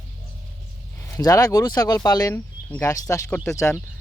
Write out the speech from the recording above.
যারা গরু ছাগল পালেন, ঘাস চাষ করতে চান,